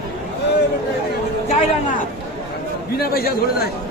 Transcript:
চাইলা না, বিনা পয়সা ধরে দেয়।